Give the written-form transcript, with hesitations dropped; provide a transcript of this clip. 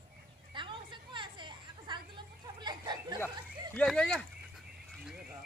ডাঙৰ হৈছে কৈ আছে, আকৌ জালটো লৈ পঠাবলৈ। ইয়া ইয়া ইয়া।